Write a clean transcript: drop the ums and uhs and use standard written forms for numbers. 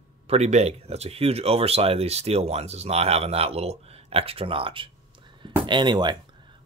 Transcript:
Pretty big. That's a huge oversight of these steel ones, is not having that little extra notch. Anyway,